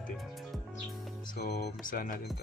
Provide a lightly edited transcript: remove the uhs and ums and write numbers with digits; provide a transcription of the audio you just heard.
So, umpisahan natin.